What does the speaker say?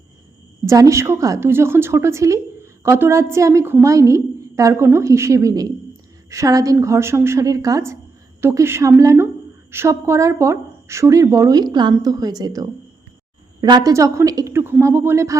জানিস খোকা, তুই যখন ছোট ছিলি কত রাত যে আমি ঘুমাইনি তার কোনো হিসেবই নেই। সারাদিন ঘর সংসারের কাজ, তোকে সামলানো, সব করার পর শরীর বড়ই ক্লান্ত হয়ে যেত। রাতে যখন একটু ঘুমাবো বলে।